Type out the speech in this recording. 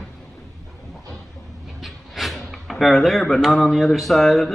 Power there, but not on the other side of